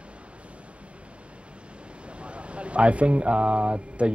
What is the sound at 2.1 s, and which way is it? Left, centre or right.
Speech, right.